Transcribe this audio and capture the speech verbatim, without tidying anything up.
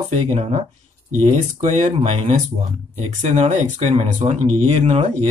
ஏக்கு என்னன்னா A square minus one. X இருந்தனால X square minus one, இங்கே ஏ இருந்தனால ஏ.